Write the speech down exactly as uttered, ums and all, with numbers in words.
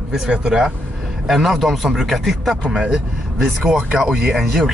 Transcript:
Visst vet du det? En av dem som brukar titta på mig. Vi ska åka och ge en jul.